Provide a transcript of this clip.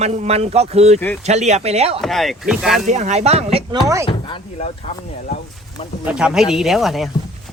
มันก็คือเฉลี่ยไปแล้ว ใช่ มีการเสียหายบ้างเล็กน้อย การที่เราทำเนี่ยเรา มัน ก็ทำให้ดีแล้วอะเนี่ย